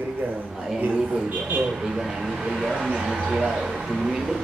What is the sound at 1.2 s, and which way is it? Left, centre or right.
Speech, right.